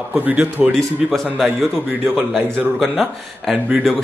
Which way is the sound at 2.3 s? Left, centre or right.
Centre.